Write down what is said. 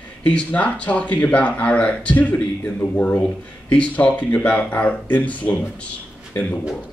He's not talking about our activity in the world. He's talking about our influence in the world.